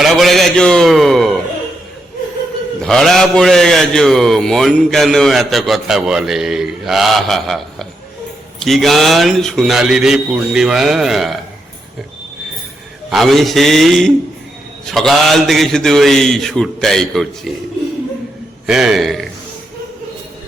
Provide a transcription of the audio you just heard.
ধরা পড়ে গেছো, ধরা পড়ে গেছো। মন কেন এত কথা বলে? আহা হা, কি গান শোনালি রে পূর্ণিমা। আমি সেই সকাল থেকে শুধু ওই সুরটাই করছি। হ্যাঁ।